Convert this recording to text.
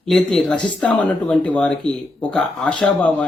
లేతే రచిస్తామన్నటువంటి వారికి ఒక ఆశాభావాన్ని.